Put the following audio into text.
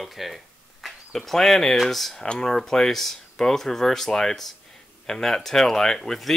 Okay. The plan is I'm going to replace both reverse lights and that tail light with